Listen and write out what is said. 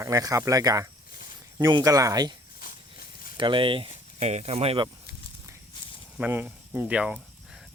นะครับ แล้วก็ ยุงก็หลาย ก็เลยทำให้แบบ มันเดี๋ยว